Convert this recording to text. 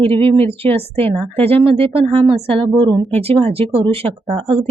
हिरवी मिरची असते ना, त्याच्यामध्ये पण हा मसाला भरून ह्याची भाजी करू शकता. अगदी.